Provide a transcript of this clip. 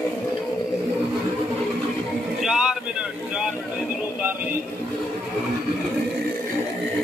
4 minute, 4 minute, ये दोनों उतार लिए।